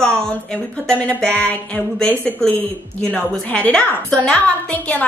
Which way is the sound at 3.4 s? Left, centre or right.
Centre.